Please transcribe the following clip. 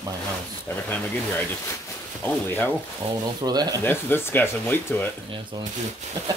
My house. Every time I get here, I just... Holy hell. Oh, don't throw that. This got some weight to it. Yeah, it's only two.